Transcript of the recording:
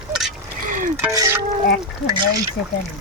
এখন হয়েছে কেন?